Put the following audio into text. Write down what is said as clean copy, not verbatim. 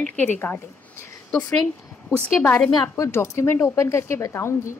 के रिगार्डिंग। तो फ्रेंड उसके बारे में आपको डॉक्यूमेंट ओपन करके बताऊंगी।